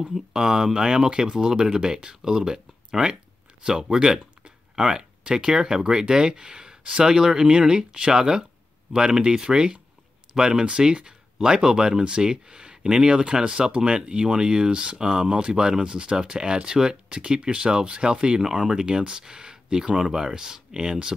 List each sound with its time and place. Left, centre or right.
0.1 s speech: centre
17.2 s speech: right